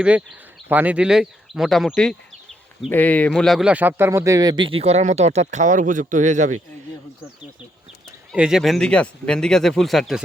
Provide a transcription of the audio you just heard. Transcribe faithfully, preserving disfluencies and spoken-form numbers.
দিবে। পানি দিলেই মোটামুটি এই মূলাগুলা সপ্তাহের মধ্যে বিক্রি করার মতো, অর্থাৎ খাওয়ার উপযুক্ত হয়ে যাবে। এই যে ভেন্ডি গাছ, ভেন্ডি গাছে ফুল ছাড়তেছে।